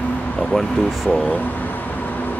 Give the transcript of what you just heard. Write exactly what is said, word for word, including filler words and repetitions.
of one two four.